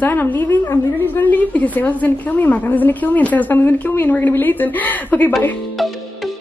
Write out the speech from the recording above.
Done, I'm leaving. I'm literally gonna leave because Sebas is gonna kill me, my family's gonna kill me, and Sebas' family's gonna kill me, and we're gonna be late. And okay, bye.